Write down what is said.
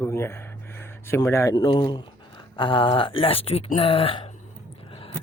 Niya. Simula nung last week na.